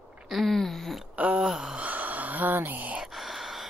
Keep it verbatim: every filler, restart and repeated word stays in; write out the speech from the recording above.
Mm, oh, honey.